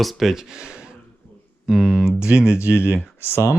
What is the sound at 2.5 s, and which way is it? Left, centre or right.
Speech, left.